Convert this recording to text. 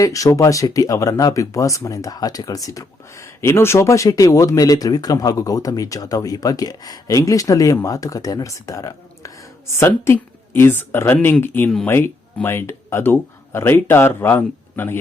ಶೋಭಾ ಶೆಟ್ಟಿ ಅವರನ್ನ big boss ಮನೆಯಿಂದ ಆಚೆ ಕಳಿಸಿದ್ರು. ಇನ್ನು ಶೋಭಾ ಶೆಟ್ಟಿ ಹೋದ್ಮೇಲೆ ತ್ರಿವಿಕ್ರಮ್ ಹಾಗೂ ಗೌತಮಿ ಜಾಧವ್ ಈ ಬಗ್ಗೆ ಇಂಗ್ಲಿಷ್ನಲ್ಲಿ ಮಾತುಕತೆ ನಡೆಸಿದ್ದಾರೆ. "Something is running in my mind. ಅದು right R wrong ನನಗೆ.